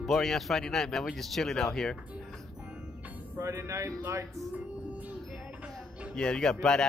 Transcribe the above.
Boring ass Friday night, man. We're just chilling out here. Friday night lights. Yeah, you got bright.